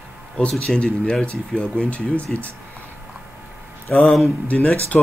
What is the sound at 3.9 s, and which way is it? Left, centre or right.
Speech, centre.